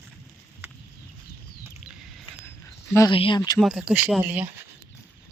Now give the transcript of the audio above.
बघा ही आमची मका कशी आली या.